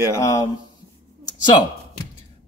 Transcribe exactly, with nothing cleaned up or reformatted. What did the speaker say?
Yeah. Um, so.